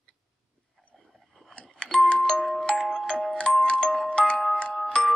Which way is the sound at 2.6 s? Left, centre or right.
Left.